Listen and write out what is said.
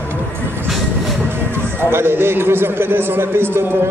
Allez, les cruisers cadets sur la piste pour